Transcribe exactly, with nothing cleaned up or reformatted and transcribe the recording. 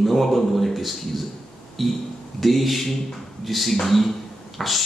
Não abandone a pesquisa e deixe de seguir a